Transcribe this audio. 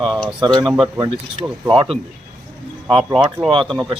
Survey number 26లో ఒక plot ఉంది. ఆ ప్లాట్లో అతను ఒక